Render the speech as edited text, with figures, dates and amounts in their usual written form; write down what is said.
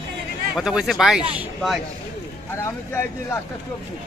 কত কইছে? 22। 22। আর আমি চাইছি লাস্টটা 24।